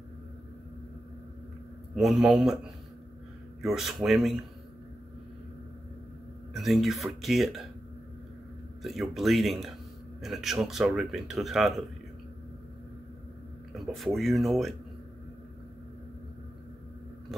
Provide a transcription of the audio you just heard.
One moment, you're swimming, and then you forget that you're bleeding and a chunk's already been took out of you. And before you know it, the